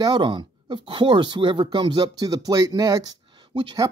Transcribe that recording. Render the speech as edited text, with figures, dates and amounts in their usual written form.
Out on? Of course, whoever comes up to the plate next, which happens.